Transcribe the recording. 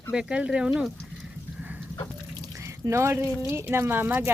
ಬೇಕಲ್ರಿ ಅವನು. ನೋಡ್ರಿ ಇಲ್ಲಿ ನಮ್ಮ ಮಾಮ.